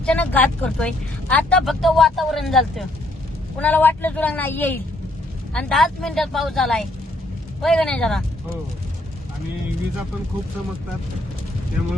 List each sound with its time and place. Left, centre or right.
0.0 s speech: centre